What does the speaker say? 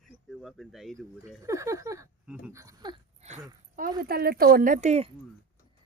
คือว่าเป็นไดดูแท้ อ๋อ เป็นตาละโตนนะติ อืม